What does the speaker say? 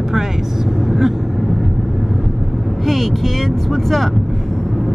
Price. Hey kids, what's up?